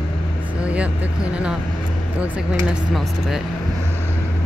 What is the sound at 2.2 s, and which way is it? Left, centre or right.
Speech, centre.